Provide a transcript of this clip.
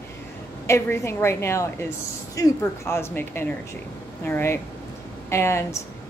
Everything right now is super cosmic energy, all right? And